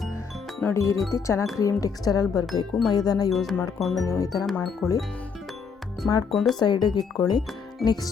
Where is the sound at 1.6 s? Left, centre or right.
Left.